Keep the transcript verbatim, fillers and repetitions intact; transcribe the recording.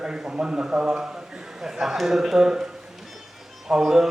काही संबंध नसावा, असेलच तर फावडं.